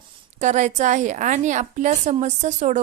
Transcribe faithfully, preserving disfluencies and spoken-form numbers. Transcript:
करायचा आहे आणि आपल्या समस्या सोडव.